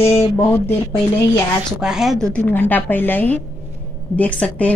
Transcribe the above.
ये बहुत देर पहले ही आ चुका है, 2-3 घंटा पहले ही। देख सकते हैं।